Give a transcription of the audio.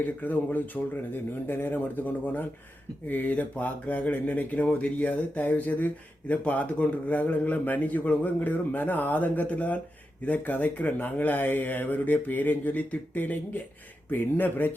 இருக்கிறத உங்களுக்கு சொல்கிறேன். இது நீண்ட நேரம் எடுத்துக்கொண்டு போனால் இதை பார்க்குறார்கள் என்ன நினைக்கணுமோ தெரியாது. தயவு செய்து இதை பார்த்து கொண்டிருக்கிறார்கள், எங்களை மன்னிச்சு கொள்ளுங்க. எங்களுடைய ஒரு மன ஆதங்கத்தில் தான் இதை கதைக்கிற. நாங்களே அவருடைய பேரையும் சொல்லி திட்டையில் இங்கே இப்போ என்ன பிரச்சனை?